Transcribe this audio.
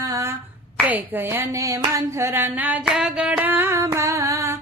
કૈકયને મંથરાના ઝઘડામાં.